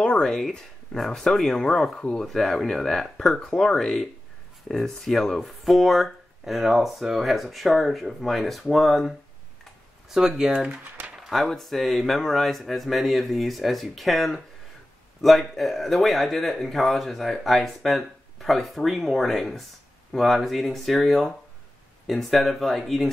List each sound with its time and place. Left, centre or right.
0.2 s speech: centre
10.0 s speech: centre
10.7 s a sound: right
11.2 s speech: centre